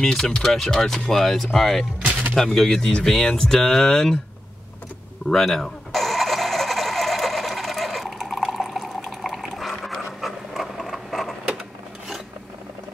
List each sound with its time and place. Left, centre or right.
0.0 s speech: centre
2.0 s music: right
2.3 s speech: centre
5.3 s a sound: centre